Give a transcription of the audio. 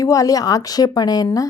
ನೀವು ಅಲ್ಲಿ ಆಕ್ಷೇಪಣೆಯನ್ನು.